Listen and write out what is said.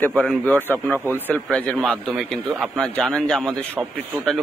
পারেন ভিউয়ার্স আপনারা হোলসেল প্রাইজের মাধ্যমে। কিন্তু আপনারা জানেন যে আমাদের শপটি টোটালি